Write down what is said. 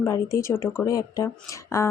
বাড়িতেই ছোট করে একটা।